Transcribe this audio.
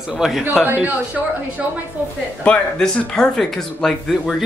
Oh my god. No, I know. Show my full fit though. But this is perfect because like we're